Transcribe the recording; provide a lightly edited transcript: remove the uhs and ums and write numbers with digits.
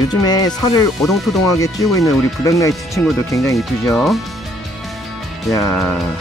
요즘에 살을 오동토동하게 찌고 있는 우리 블랙나이트 친구들 굉장히 이쁘죠? 야.